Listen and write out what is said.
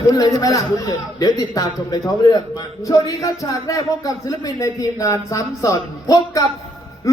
คุ้นเลยใช่ไหมล่ะ คุ้นเลย เดี๋ยวติดตามชมในท้องเรื่อง ช่วงนี้ครับฉากแรกพบกับศิลปินในทีมงานซ้ำสอนพบกับ